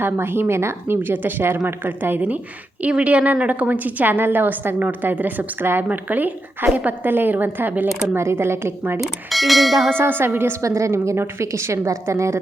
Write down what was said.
ಮಹಿಮೆನ ನಿಮ್ಮ ಜೊತೆ ಶೇರ್ ಮಾಡ್ಕೊಳ್ತಾ ಇದ್ದೀನಿ. ಈ ವಿಡಿಯೋನ ನೋಡೋಕೆ ಮುಂಚೆ ಚಾನಲ್ನ ಹೊಸ್ದಾಗಿ ನೋಡ್ತಾ ಇದ್ದರೆ ಸಬ್ಸ್ಕ್ರೈಬ್ ಮಾಡ್ಕೊಳ್ಳಿ. ಹಾಗೆ ಪಕ್ಕದಲ್ಲೇ ಇರುವಂಥ ಬೆಲ್ಲೈಕನ್ ಮರೀದಲ್ಲೇ ಕ್ಲಿಕ್ ಮಾಡಿ. ಇದರಿಂದ ಹೊಸ ಹೊಸ ವೀಡಿಯೋಸ್ ಬಂದರೆ ನಿಮಗೆ ನೋಟಿಫಿಕೇಷನ್ ಬರ್ತಾನೆ ಇರುತ್ತೆ.